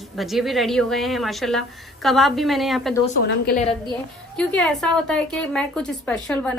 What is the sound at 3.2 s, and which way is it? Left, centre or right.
Speech, left.